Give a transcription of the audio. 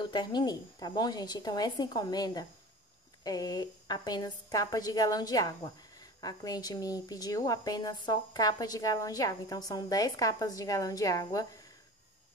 Eu terminei, tá bom, gente? Então, essa encomenda é apenas capa de galão de água. A cliente me pediu apenas só capa de galão de água. Então, são 10 capas de galão de água.